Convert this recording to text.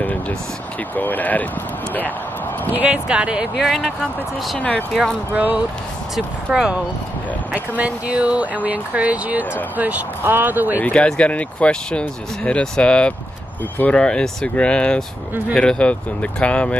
And just keep going at it. You know? Yeah. You guys got it. If you're in a competition or if you're on road to pro, I commend you and we encourage you to push all the way through. If you guys got any questions, just hit us up. We put our Instagrams, hit us up in the comments.